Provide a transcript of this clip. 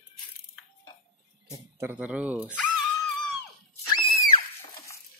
Putar terus.